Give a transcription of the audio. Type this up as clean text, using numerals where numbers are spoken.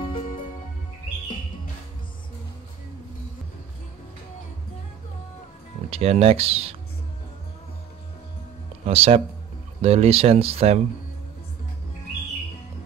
Kemudian next, accept the license term.